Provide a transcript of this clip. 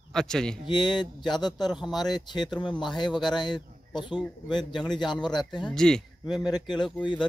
अच्छा जी। ये ज़्यादातर हमारे क्षेत्र में माहे वगैरह ये पशु वे जंगली जानवर रहते हैं जी। वे मेरे केले को इधर।